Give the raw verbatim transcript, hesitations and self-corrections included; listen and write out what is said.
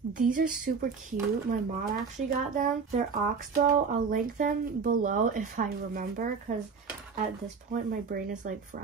These are super cute. My mom actually got them. They're Oxbow. I'll link them below if I remember, because at this point my brain is like fried.